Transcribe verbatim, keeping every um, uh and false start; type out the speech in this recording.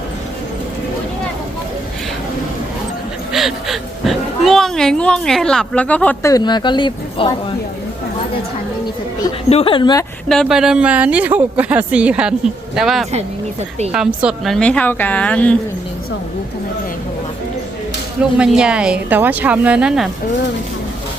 ง่วงไงง่วงไงหลับแล้วก็พอตื่นมาก็รีบออกมา ว่าจะฉันไม่มีสติ ดูเห็นไหมเดินไปเดินมานี่ถูกกว่าสี่พันแต่ว่า ฉันไม่มีสติ ความสดมันไม่เท่ากัน หมื่นหนึ่งสองลูกทำไมแพงกว่าวะ ลูกมันใหญ่ แต่ว่าช้ำแล้วนั่นน่ะ เออมันทำ